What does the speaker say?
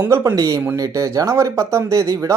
பொங்கல் பண்டிகையை முன்னிட்டு ஜனவரி 10ஆம் தேதி.